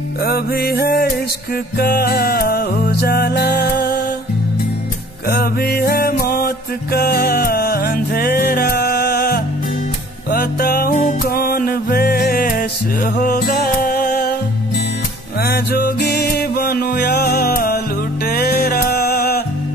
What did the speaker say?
कभी है इश्क का उजाला, कभी है मौत का अंधेरा, बताऊं कौन भेष होगा, मैं जोगी बनूं या लुटेरा।